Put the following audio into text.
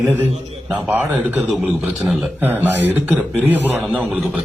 என்னது? நான் பாடம் எடுக்கிறது உங்களுக்கு பிரச்சனை இல்ல, நான் எடுக்கிற பெரிய புராணம் தான் உங்களுக்கு பிரச்சனை.